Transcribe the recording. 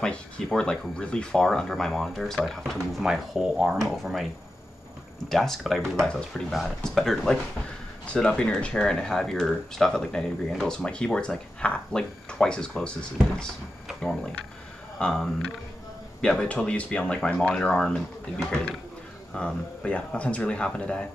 My keyboard like really far under my monitor, so I'd have to move my whole arm over my desk, but I realized that was pretty bad. It's better to like sit up in your chair and have your stuff at like 90-degree angle. So my keyboard's like twice as close as it is normally. Yeah, but it totally used to be on like my monitor arm and it'd be crazy. But yeah, nothing's really happened today.